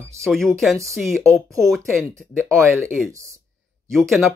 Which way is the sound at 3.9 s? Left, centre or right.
Centre.